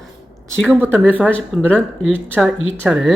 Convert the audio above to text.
지금부터 매수하실 분들은 1차, 2차를